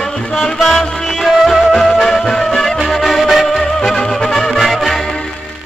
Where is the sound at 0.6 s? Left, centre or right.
Centre.